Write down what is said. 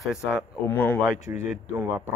Fait ça, au moins on va utiliser, on va prendre.